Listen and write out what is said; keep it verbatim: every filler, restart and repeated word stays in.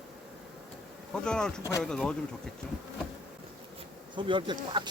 터전화를 충파 여기다 넣어주면 좋겠죠. 솜 열 개 꽉.